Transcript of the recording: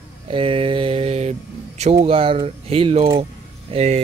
Sugar, Hilo.